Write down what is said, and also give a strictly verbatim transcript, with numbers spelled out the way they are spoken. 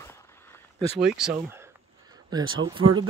this week, so let's hope for the best.